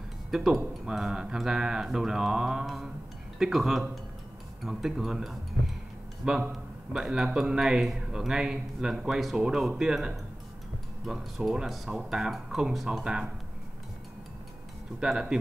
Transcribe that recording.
Tiếp tục mà tham gia đâu đó tích cực hơn, vâng, tích cực hơn nữa. Vâng, vậy là tuần này ở ngay lần quay số đầu tiên ạ. Vâng, số là 68068. Chúng ta đã tìm.